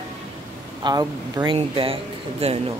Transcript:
I'll bring back the